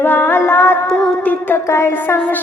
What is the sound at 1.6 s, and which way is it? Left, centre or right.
Speech, left.